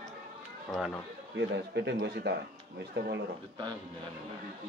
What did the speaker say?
Ngono. Piye ta sepeda nggo sitok? Nggo sitok apa loro? Kita jenengan.